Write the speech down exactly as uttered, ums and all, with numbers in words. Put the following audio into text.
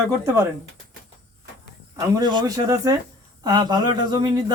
করতে পারেন। আঙ্গুরের ভবিষ্যৎ আছে। ভালো একটা জমি।